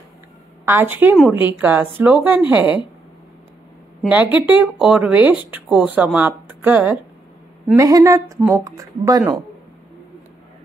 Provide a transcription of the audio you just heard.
आज की मुरली का स्लोगन है, नेगेटिव और वेस्ट को समाप्त कर मेहनत मुक्त बनो।